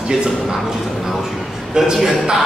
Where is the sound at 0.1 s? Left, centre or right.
Centre.